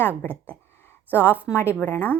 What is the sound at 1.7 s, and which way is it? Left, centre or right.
Speech, left.